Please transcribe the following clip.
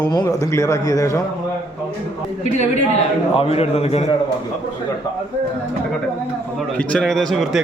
റൂമും അതും ക്ലിയർ ആക്കി ഏകദേശം. ആ വീഡിയോ എടുത്ത് നിൽക്കുകയാണ്. കിച്ചൺ ഏകദേശം വൃത്തിയാക്കി.